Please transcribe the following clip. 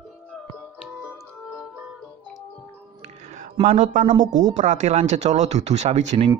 Manut panemuku, pratelan cecala dudu sawijining.